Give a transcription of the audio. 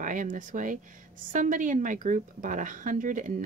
Buy them this way. Somebody in my group bought 100.